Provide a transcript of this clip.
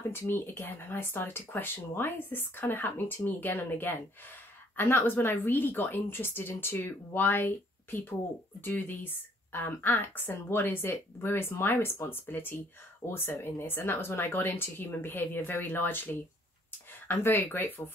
Happened to me again, and I started to question, why is this kind of happening to me again and again? And that was when I really got interested into why people do these acts and what is it, where is my responsibility also in this? And that was when I got into human behavior very largely. I'm very grateful.